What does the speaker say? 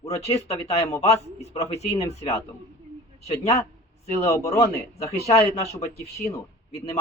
Урочисто вітаємо вас із професійним святом. Щодня сили оборони захищають нашу батьківщину від.